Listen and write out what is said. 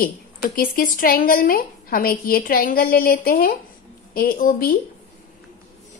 तो किस किस ट्रायंगल में, हम एक ये ट्रायंगल ले लेते हैं AOB।